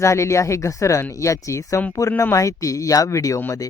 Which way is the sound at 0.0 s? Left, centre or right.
Left.